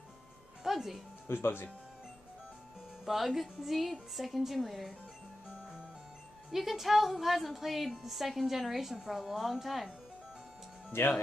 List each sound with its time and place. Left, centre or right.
0.7 s speech: centre
1.2 s speech: left
3.1 s a woman's voice: centre
6.5 s a woman's voice: centre
10.9 s speech: left